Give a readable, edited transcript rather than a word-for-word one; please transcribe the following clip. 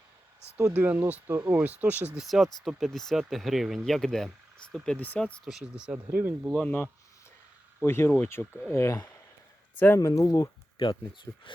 190, ой, 160-150 гривень. Як де? 150-160 гривень була на огірочок. Це минулу п'ятницю.